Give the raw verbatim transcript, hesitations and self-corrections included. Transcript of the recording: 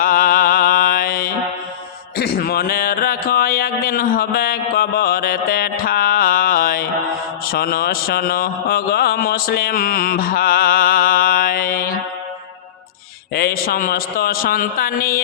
ভাই। মনে রাখো, একদিন হবে কবরেতে ঠাই। শোনো শোনো গো মুসলিম ভাই, এই সমস্ত সন্তান নিয়ে।